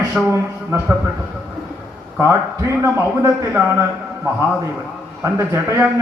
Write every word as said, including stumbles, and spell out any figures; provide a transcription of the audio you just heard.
ഉന്മേഷവും നഷ്ടപ്പെട്ടു. കാഠിന മൗനത്തിലാണ് മഹാദേവൻ. തന്റെ ജടയങ്ങൾ.